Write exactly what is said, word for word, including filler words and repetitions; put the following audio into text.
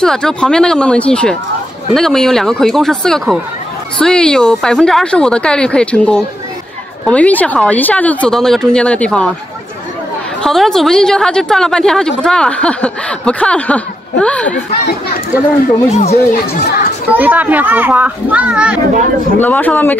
去了，只有旁边那个门能进去，那个门有两个口，一共是四个口，所以有百分之二十五的概率可以成功。我们运气好，一下就走到那个中间那个地方了。好多人走不进去，他就转了半天，他就不转了，不看了。一大片荷花，老爸说他没。